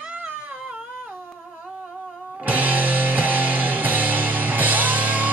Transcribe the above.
(no speech)